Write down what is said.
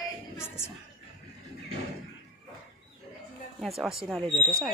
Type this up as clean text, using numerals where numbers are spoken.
यस्तो छ। यहाँ चाहिँ असिनाले भेटेछ।